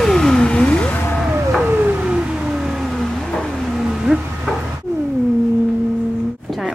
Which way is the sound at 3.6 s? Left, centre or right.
Centre.